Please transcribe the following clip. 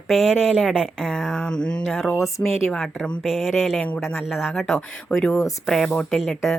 പേരയിലയുടെ Rosemary വാട്ടറും പേരയിലയും കൂടെ നല്ലതാണ് കേട്ടോ. ഒരു സ്പ്രേ ബോട്ടിലിട്ട്.